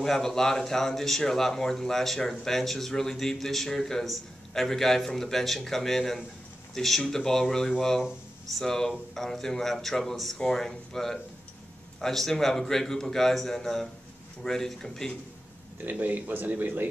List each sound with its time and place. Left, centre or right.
0.0 s speech: centre
15.8 s speech: right